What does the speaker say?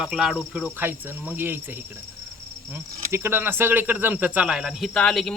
लाडू फिडू खायचं आणि मग यायचं इकडं. तिकडं ना सगळीकडे जमतं चालायला आणि हिथं आले की.